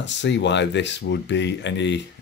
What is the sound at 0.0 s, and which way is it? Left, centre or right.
Speech, left.